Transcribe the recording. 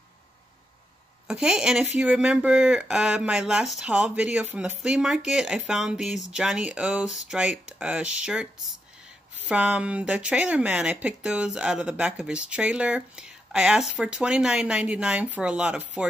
Okay, and if you remember my last haul video from the flea market, I found these Johnny O striped shirts from the Trailerman. I picked those out of the back of his trailer. I asked for $29.99 for a lot of four